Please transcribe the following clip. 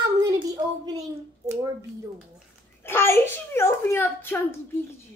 I'm gonna be opening Orbeetle. Kai, you should be opening up Chunky Pikachu.